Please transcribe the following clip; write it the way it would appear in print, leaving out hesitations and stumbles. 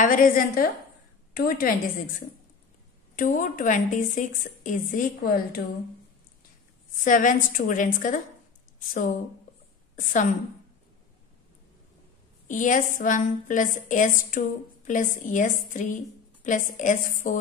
Average ఎంత? 226. 226 is equal to 7 students కదా. So sum S1 plus S2 plus S3 plus S4.